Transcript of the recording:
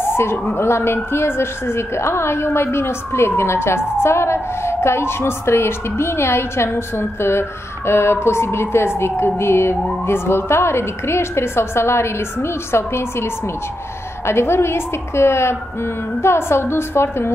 Se lamenteze și să zică, a, eu mai bine o să plec din această țară, că aici nu se trăiește bine, aici nu sunt posibilități de dezvoltare, de creștere sau salariile sunt mici sau pensiile sunt mici. Adevărul este că, da, s-au dus foarte